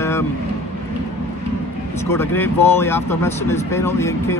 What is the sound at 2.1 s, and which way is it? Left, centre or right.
Speech, centre.